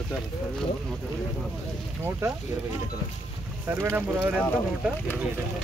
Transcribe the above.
100 survey number ఎంత? 100.